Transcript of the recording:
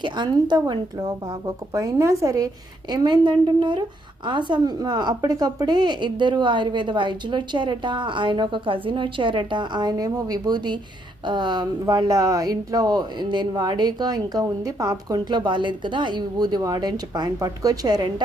అంత ఒంట్లో బాగోకపోయినా సరే ఏమైందంటున్నారు, అప్పటికప్పుడే ఇద్దరు ఆయుర్వేద వైద్యులు వచ్చారట. ఆయన ఒక కజిన్ వచ్చారట. ఆయనేమో విభూది వాళ్ళ ఇంట్లో నేను వాడేక ఇంకా ఉంది, పాప కొంట్లో బాగాలేదు కదా ఈ విభూది వాడని చెప్పి ఆయన పట్టుకొచ్చారంట.